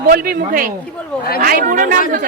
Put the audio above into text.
বলবি মুখে। আই বুড়ো নাম।